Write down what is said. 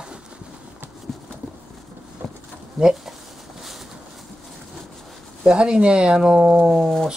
ね。やはりね、